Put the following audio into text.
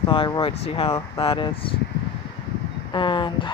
Thyroid, see how that is. And